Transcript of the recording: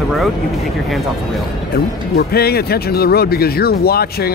The road, you can take your hands off the wheel. And we're paying attention to the road because you're watching.